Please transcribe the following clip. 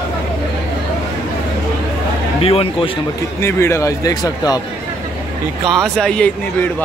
B1 coach number, कितनी भीड़ है गाइस, देख सकते हो आप। ये कहाँ से आई है इतनी भीड़।